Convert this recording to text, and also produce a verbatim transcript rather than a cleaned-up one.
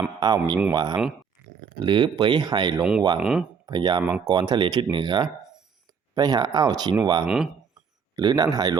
อ้าวหมิงหวาง หรือเป๋ยไห่หลงหวังพญามังกรทะเลทิศเหนือ ไปหาอ้าวฉินหวัง หรือนันไห่หล